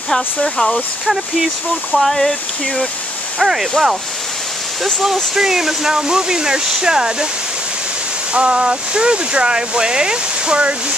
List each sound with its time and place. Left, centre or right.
0.1 s speech: centre
1.0 s speech: centre
2.0 s speech: centre
3.3 s speech: centre
5.0 s speech: centre
8.3 s speech: right